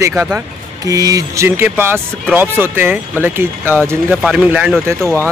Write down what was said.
देखा था कि जिनके पास क्रॉप्स होते हैं, मतलब कि जिनका फार्मिंग लैंड होते हैं, तो वहाँ।